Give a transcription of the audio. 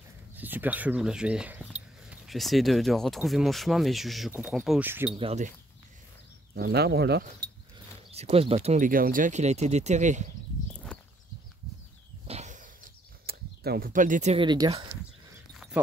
C'est super chelou là, je vais essayer de retrouver mon chemin, mais je comprends pas où je suis, regardez. Un arbre là. C'est quoi ce bâton les gars? On dirait qu'il a été déterré. Putain, on peut pas le déterrer les gars. Enfin,